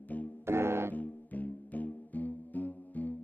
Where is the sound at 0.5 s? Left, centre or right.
Right.